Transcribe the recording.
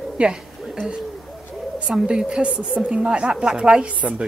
Yeah, Sambucus or something like that, black lace.